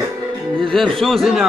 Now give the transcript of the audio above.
Dedem Sozina.